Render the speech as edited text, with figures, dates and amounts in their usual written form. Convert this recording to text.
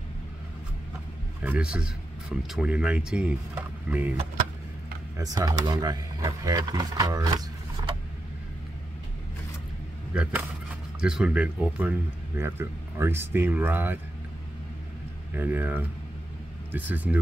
And this is from 2019. I mean, that's how long I have had these cars. We got this one been open. We have the orange steam rod, and this is new.